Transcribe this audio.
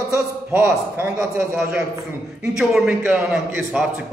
Ցանկացած փաստ, ցանկացած աջակցություն, ինչով որ մենք կրանանք այս հարցի։